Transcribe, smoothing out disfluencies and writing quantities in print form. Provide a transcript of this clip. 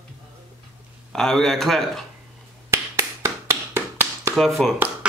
All right, we got clap. Clap for him.